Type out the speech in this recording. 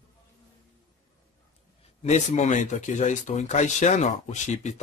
Nesse momento aqui eu já estou encaixando, ó, o chip.